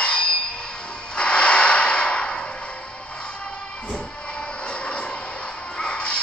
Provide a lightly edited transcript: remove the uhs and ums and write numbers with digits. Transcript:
(no speech)